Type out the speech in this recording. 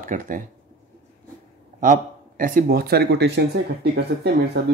करते हैं। आप ऐसी बहुत सारी कोटेशन से इकट्ठी कर सकते हैं, मेरे साथ भी।